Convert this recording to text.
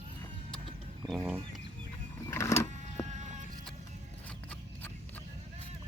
Oo.